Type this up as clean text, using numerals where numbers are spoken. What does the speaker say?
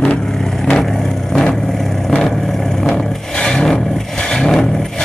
(no speech)